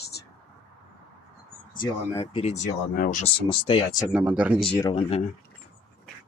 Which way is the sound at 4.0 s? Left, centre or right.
Centre.